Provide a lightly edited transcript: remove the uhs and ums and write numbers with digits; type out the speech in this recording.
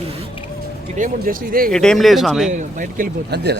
ఇటేమో just ఇదే. ఇటేం లేదు స్వామి. బయటకు వెళ్ళిపోతుంది. అంతేనా?